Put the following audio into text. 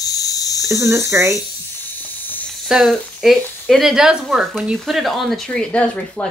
Isn't this great? So it does work. When you put it on the tree, it does reflect.